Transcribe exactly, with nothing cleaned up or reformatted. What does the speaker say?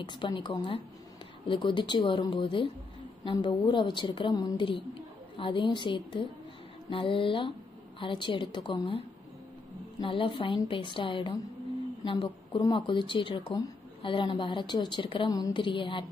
Mix பண்ணிக்கோங்க. அது கொதித்து வரும்போது நம்ம ஊற வச்சுருக்கிற முந்திரி அதையும் சேர்த்து நல்லா அரைச்சி எடுத்துக்கோங்க. நல்லா ஃபைன் பேஸ்ட்டாக ஆகிடும். நம்ம குருமா கொதிச்சிட்டு இருக்கோம். அதில் நம்ம அரைச்சி வச்சுருக்கிற முந்திரியை ஆட்.